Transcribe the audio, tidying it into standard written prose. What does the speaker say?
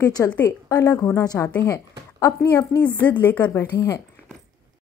के चलते अलग होना चाहते हैं, अपनी अपनी जिद लेकर बैठे हैं।